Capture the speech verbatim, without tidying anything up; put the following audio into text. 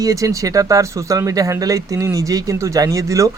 দিয়েছেন সেটা তার সোশ্যাল মিডিয়া হ্যান্ডেলেই তিনি নিজেই কিন্তু জানিয়ে দিল।